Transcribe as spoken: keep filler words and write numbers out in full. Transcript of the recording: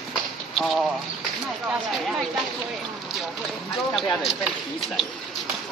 哦。卖加卖加花，到遐就变提神。